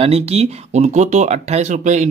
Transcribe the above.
यानी कि उनको तो 28 रुपये।